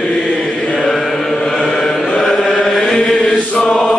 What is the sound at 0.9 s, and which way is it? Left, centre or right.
Speech, centre.